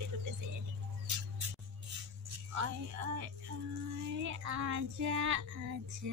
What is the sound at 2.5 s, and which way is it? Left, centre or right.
Music, right.